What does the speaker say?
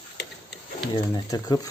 Yerine takıp.